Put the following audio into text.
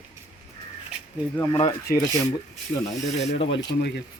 ഇത് നമ്മുടെ ചീരച്ചേമ്പ് ഇതുണ്ട്. അതിന്റെ ഇലയുടെ വലിപ്പം നോക്കിയാൽ.